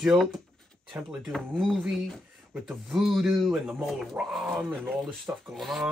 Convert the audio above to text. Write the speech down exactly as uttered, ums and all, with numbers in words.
Dope Temple of Doom movie with the voodoo and the Mola Ram and all this stuff going on.